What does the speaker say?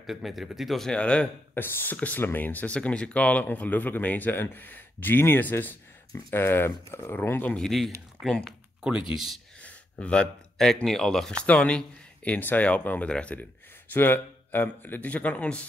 Dit met repetitors nie. Hulle is sulke slim mense, sulke musikale, ongelooflike mense en geniuses rondom hierdie klomp kolletjies wat ek nie aldag verstaan nie, en sy help my om dit reg te doen. So, Letitia, kan ons